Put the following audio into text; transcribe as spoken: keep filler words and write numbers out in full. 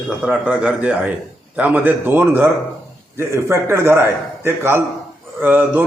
सतरा अठरा घर जे आहे, त्यामध्ये दोन घर जे इफेक्टेड घर आहे ते काल अ, दोन.